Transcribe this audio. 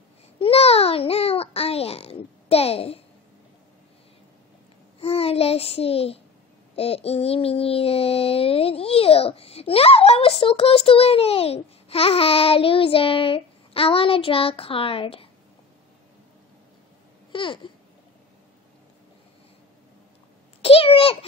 No, now I am dead. Let's see. You. No, I was so close to winning. Haha, loser. I want to draw a card. Carrot!